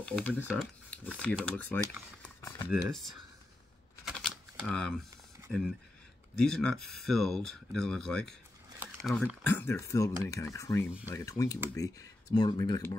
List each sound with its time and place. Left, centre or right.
0.0 s speech: centre
4.0 s a sound: centre
5.5 s speech: centre